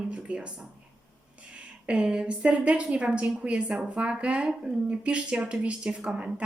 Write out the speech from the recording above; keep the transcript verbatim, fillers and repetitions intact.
Drugiej osobie. Serdecznie Wam dziękuję za uwagę. Piszcie oczywiście w komentarzach.